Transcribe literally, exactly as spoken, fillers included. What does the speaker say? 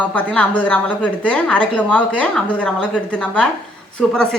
பார்த்திங்கன்னா ஐம்பது கிராம் அளவுக்கு எடுத்து, அரை கிலோ மாவுக்கு ஐம்பது கிராம் அளவுக்கு எடுத்து நம்ம சூப்பராக.